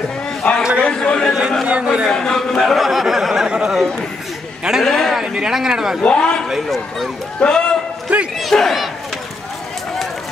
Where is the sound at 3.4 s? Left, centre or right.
Centre.